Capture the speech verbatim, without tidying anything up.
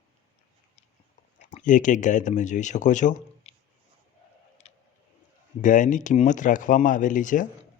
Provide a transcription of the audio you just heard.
એક એક ગાય તમે જોઈ શકો છો. ગાયની કિંમત રાખવામાં આવેલી છે.